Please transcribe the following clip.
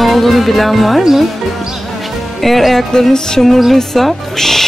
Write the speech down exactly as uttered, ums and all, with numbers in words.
Ne olduğunu bilen var mı? Eğer ayaklarınız çamurluysa.